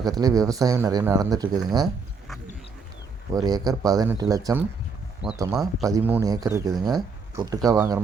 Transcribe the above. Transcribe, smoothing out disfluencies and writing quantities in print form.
பக்கத்தில் விவசாயம் நிறைய நடந்துகிட்ருக்குதுங்க. ஒரு ஏக்கர் 18 லட்சம், மொத்தமாக 13 ஏக்கர் இருக்குதுங்க. ஒட்டுக்கா வாங்குற.